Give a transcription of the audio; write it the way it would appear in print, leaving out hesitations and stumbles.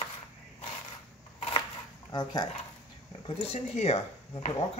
Okay, I'm going to put this in here. I'm going to put all